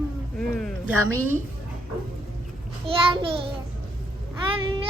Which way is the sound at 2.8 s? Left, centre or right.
Centre.